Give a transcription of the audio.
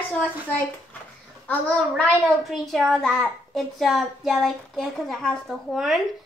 Rhinoceros is like a little rhino creature that it's, yeah, like, because it has the horn.